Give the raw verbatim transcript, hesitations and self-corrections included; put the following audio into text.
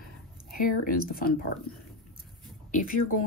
Hair is the fun part. If you're going